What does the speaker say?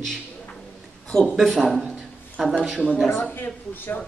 خب بفرمایید. اول شما دست.